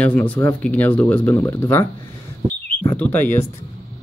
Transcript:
Gniazdo na słuchawki, gniazdo USB numer 2. A tutaj jest